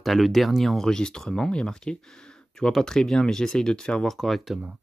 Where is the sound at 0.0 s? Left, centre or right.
Centre.